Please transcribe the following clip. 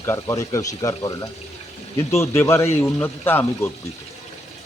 স্বীকার করে, কেউ স্বীকার করে না, কিন্তু দেবার এই উন্নতিতে আমি গর্বিত।